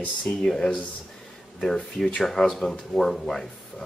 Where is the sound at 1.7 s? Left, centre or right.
Centre.